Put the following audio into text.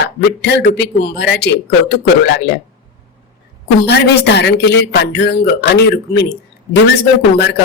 विठ्ठल रूपी कुंभाराचे कौतुक करू लागल्या. कुंभार वेश धारण केलेले पांडुरंग आणि रुक्मिणी दिवसभर कुंभार.